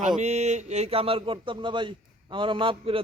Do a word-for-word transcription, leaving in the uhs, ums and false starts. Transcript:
আমি এই কাম আর করতাম না ভাই, আমার মাফ করে।